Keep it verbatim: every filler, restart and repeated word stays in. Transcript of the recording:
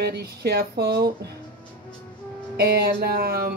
Already shuffled, and um,